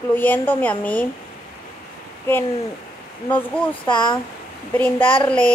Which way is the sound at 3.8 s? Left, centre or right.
Centre.